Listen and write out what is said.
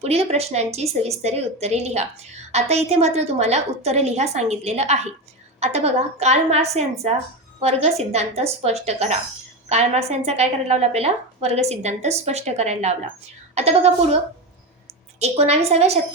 पुढील प्रश्नांची सविस्तर उत्तरे लिहा. आता इथे मात्र तुम्हाला उत्तरे लिहा सांगितलेलं आहे. आता बघा, कार्ल मार्क्स यांचा वर्ग सिद्धांत स्पष्ट करा. कार्ल मार्क्स यांचा काय करायला लावला आपल्याला? वर्ग सिद्धांत स्पष्ट करायला लावला. आता बघा पुढं, 19व्या शतकात.